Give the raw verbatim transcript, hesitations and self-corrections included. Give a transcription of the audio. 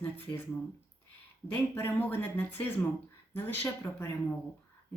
Нацизмом. День перемоги над нацизмом не лише про перемогу.